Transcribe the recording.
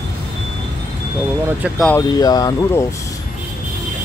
So we're gonna check out the noodles.